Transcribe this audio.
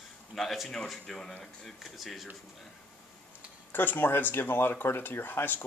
Not if you know what you're doing, then it's easier from there. Coach Moorhead's given a lot of credit to your high school.